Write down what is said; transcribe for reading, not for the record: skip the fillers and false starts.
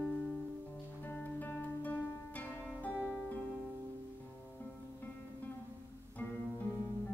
(no speech)